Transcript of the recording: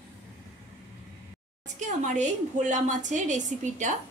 আজকে আমার এই ভোলা মাছের রেসিপিটা।